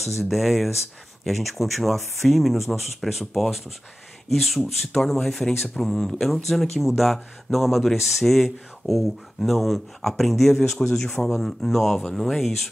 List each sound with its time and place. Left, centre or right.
0.0 s speech: centre